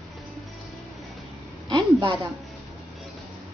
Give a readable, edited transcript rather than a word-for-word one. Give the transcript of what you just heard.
And Badam.